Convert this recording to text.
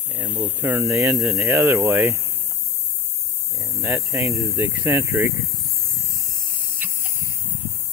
And we'll turn the engine the other way, and that changes the eccentric.